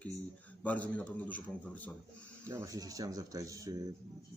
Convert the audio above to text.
I bardzo mi na pewno dużo pomógł we Wrocławiu. Ja właśnie się chciałem zapytać,